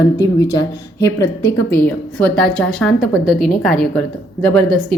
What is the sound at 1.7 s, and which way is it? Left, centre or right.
A woman's voice, centre.